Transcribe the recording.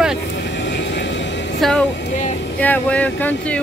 So yeah, we're going to